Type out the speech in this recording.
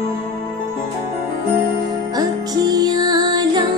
अखियां।